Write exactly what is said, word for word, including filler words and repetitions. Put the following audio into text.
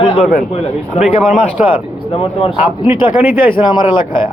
ভুল ধরবেন। আপনি কি আমার মাস্টার? আপনি টাকা নিতে আইছেন আমার এলাকায়।